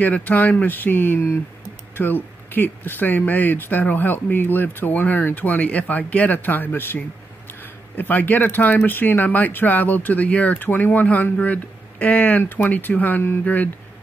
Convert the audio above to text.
Get a time machine to keep the same age. That'll help me live to 120 if I get a time machine. If I get a time machine, I might travel to the year 2100 and 2200.